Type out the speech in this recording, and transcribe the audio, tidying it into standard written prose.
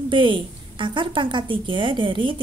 B. Akar pangkat 3 dari